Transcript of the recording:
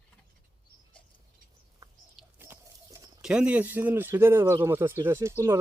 Kendi yetiştirdiğimiz fideler var, domates fidesi. Bunlar